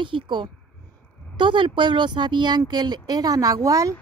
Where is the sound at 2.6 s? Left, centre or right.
Right.